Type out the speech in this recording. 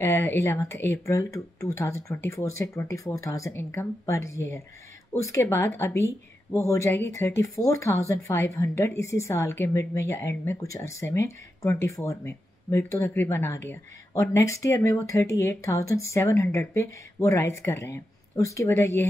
11 अप्रैल 2024 से 24,000 income per year. उसके बाद अभी वो हो जाएगी 34,500 इसी साल के मिड में या एंड में, कुछ अरसे में, 24 में, मिड तो तकरीबन आ गया। और नेक्स्ट ईयर में वो 38,700 पे वो राइज कर रहे हैं। उसकी वजह यह।